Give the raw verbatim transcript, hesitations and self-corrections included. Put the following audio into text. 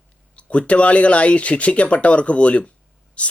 കുറ്റവാളികളായി ശിക്ഷിക്കപ്പെട്ടവർക്ക് പോലും.